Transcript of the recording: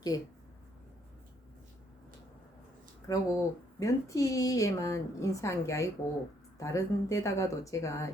개. 그리고 면티에만 인쇄한 게 아니고 다른 데다가도 제가.